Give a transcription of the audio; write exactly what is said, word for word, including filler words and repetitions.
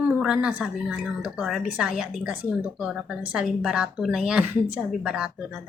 Mura na, sabi nga ng doktora. Bisaya din kasi yung doktora pala. Sabi, barato na yan. Sabi, barato na.